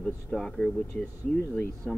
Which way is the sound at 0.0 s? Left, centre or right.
Centre.